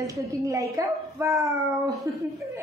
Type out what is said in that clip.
Looking like a wow.